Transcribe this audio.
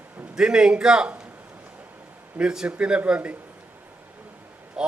దీన్ని ఇంకా మీరు చెప్పినటువంటి.